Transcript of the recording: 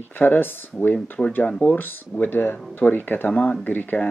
ፈረስ ወይም Trojan horse ወደ ትሮይ ከተማ ግሪካውያን።